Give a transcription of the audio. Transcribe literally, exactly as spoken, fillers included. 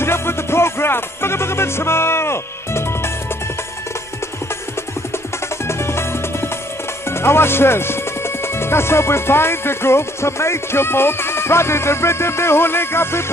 Up with the program. Now watch this. That's how we find the groove to make you move. Riding the rhythm, the hooligan.